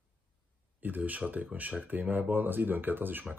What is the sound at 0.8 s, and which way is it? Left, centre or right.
Speech, right.